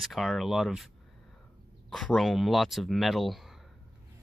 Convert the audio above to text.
Car, a lot of chrome, lots of metal.